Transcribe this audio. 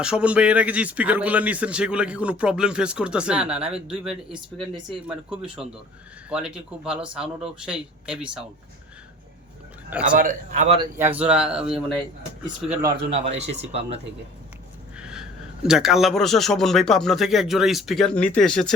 স্বপন ভাই, এর আগে যে স্পিকারগুলো নিছেন সেগুলো কি কোনো প্রবলেম ফেস করতেছেন? না না না, আমি দুই বেড স্পিকার নিয়েছি, মানে খুবই সুন্দর, কোয়ালিটি খুব ভালো, সাউন্ডও সেই হেভি সাউন্ড। আবার আবার এক জোড়া আমি মানে স্পিকার লওয়ার জন্য আবার এসেছি পাবনা থেকে। যাক, আল্লাহ ভরসা, স্বপন ভাই পাবনা থেকে এক জোড়া স্পিকার নিতে এসেছে।